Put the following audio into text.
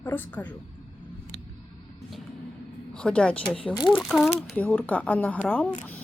Розкажу. Ходяча фігурка, фігурка анаграм.